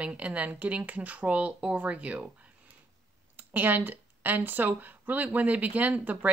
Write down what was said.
And then getting control over you. And so really when they begin the